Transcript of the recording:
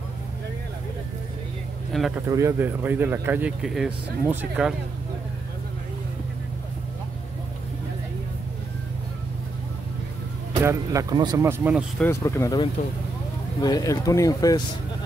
En la categoría de Rey de la Calle, que es musical. Ya la conocen más o menos ustedes porque en el evento de el Tuning Fest.